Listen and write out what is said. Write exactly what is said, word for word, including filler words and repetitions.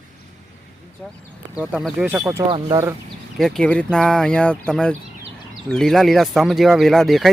તો તમે જોઈ શકો છો અંદર કે કેવી રીતના અહીંયા તમે લીલા લીલા સમ જેવા વેલા દેખાઈ.